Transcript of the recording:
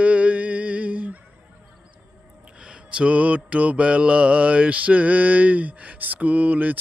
ছোট্টবেলায় সেই স্কুলে।